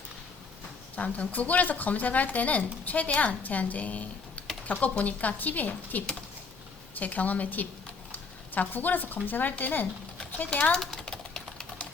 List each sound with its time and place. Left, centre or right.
0.9 s speech: left
7.0 s speech: left
10.5 s speech: left
11.0 s typewriter: centre